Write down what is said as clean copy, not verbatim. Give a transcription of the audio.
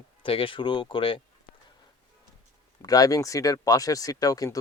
থেকে শুরু করে ড্রাইভিং সিটের পাশের সিটটাও কিন্তু।